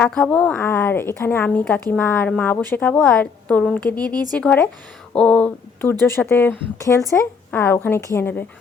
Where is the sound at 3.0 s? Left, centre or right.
Centre.